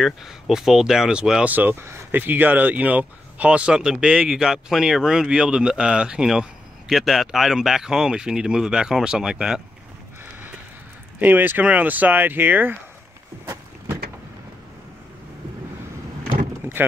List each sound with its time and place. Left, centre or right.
0.0 s speech: centre
1.5 s speech: right; by 9.6 s centre
11.1 s speech: right